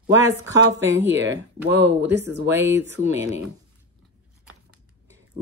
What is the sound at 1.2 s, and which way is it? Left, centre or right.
Speech, right.